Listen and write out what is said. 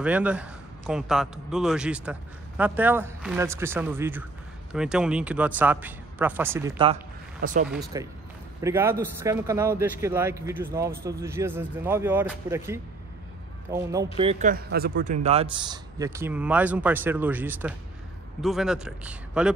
Venda, contato do lojista na tela e na descrição do vídeo. Também tem um link do WhatsApp para facilitar a sua busca aí. Obrigado, se inscreve no canal, deixa aquele like, vídeos novos todos os dias às 19 horas por aqui. Então não perca as oportunidades. E aqui mais um parceiro lojista do Venda Truck. Valeu!